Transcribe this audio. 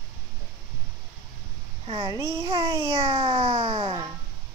好厉害呀！